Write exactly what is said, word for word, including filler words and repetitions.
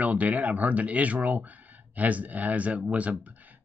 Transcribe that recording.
Did it. I've heard that Israel has has a, was a.